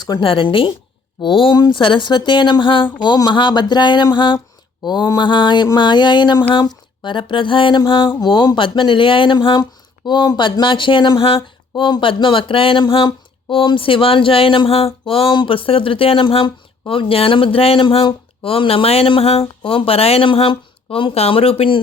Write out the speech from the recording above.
చేసుకుంటున్నారండి. ఓం సరస్వతే నమః, ఓం మహాభద్రాయ నమః, ఓం మహామాయాయ నమః, వరప్రదాయ నమః, ఓం పద్మనిలయాయ నమః, ఓం పద్మాక్షయ నమః, ఓం పద్మవక్రాయ నమః, ఓం శివానుజాయ నమః, ఓం పుస్తకధృతే నమః, ఓం జ్ఞానముద్రాయ నమః, ఓం నమాయ నమః, ఓం పరాయ నమః, ఓం కామరూపిణి.